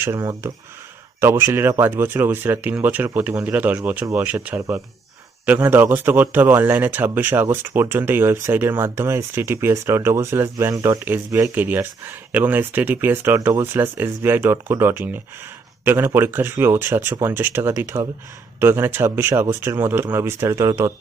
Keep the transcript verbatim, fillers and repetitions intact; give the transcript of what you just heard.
মধ্যে। তপশিলীরা পাঁচ বছর, ওবিসিরা তিন বছর, প্রতিবন্ধীরা দশ বছর বয়সের ছাড় পাবে। তো এখানে দরখাস্ত করতে হবে অনলাইনে ছাব্বিশে আগস্ট পর্যন্ত এই ওয়েবসাইটের মাধ্যমে H T T P S dot double slash bank dot S B I careers এবং H T T P S dot double slash S B I dot co dot ইনে। তো এখানে পরীক্ষার ফিও সাতশো পঞ্চাশ টাকা দিতে হবে। তো এখানে ছাব্বিশে আগস্টের মধ্যে তোমরা বিস্তারিত তথ্য।